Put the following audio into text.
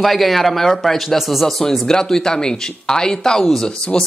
Vai ganhar a maior parte dessas ações gratuitamente? A Itaúsa. Se você